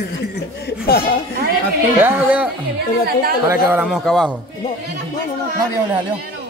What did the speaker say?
Cuidado, cuidado. Ahora quedó la mosca abajo. No, no, no, no. No, viejo, le salió.